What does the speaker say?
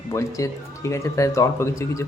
বলছে ঠিক আছে, তাহলে তো অল্প কিছু কিছু।